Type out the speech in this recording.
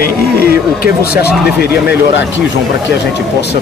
E o que você acha que deveria melhorar aqui, João, para que a gente possa